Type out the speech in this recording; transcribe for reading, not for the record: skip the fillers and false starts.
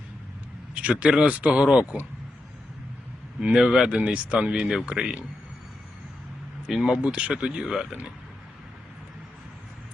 З 14-го року не введений стан війни в країні. Він мав бути ще тоді введений.